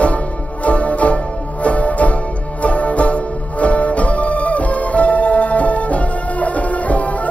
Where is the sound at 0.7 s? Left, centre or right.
Left.